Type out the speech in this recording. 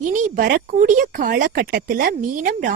இனி வரக்கூடிய காலகட்டத்துல மீனம்